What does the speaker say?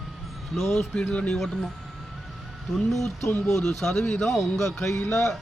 Slow ஸ்பீடில் நீ ஓட்டணும். 99% உங்கள் கையில்.